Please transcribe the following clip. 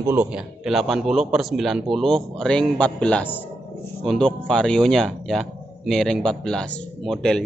Ya, 80 per 90 ring 14 untuk varionya ya. Ini ring 14 model.